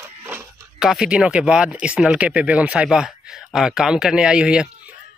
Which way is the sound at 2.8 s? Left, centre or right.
Centre.